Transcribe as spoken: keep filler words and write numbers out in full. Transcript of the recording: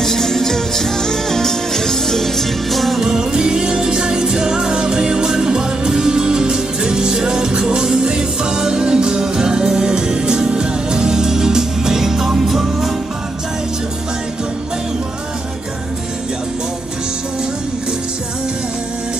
แค่สุขที่พอหล่อเลี้ยงใจเธอไปวันวัน ถ้าเจอคนในฝันเมื่อไร ไม่ต้องทนลำบากใจจะไปก็ไม่ว่ากัน อย่าบอกว่าฉันเข้าใจ